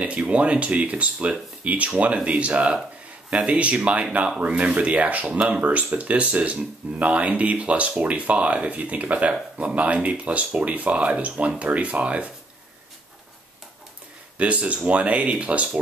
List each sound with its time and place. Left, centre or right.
0.0 s speech: right
14.4 s speech: right